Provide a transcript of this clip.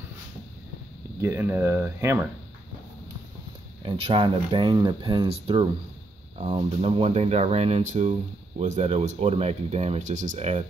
Getting a hammer and trying to bang the pins through. The number one thing that I ran into was that it was automatically damaged. This is